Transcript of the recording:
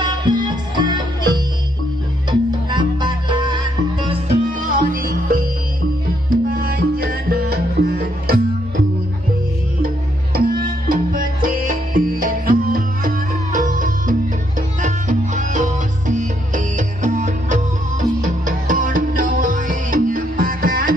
Sami lapat lan dosa niki panjenengan ampuni kang becik tinularno kang ala singkirana. Pandhawa ing.